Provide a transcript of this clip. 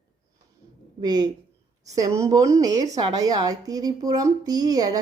வே. செம்பொன் நேர் சடையாய் திரிபுரம் தீயழ.